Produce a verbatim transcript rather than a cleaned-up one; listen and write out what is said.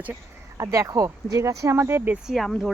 আর দেখো যে গাছে আমাদের বেশি আম ধরে।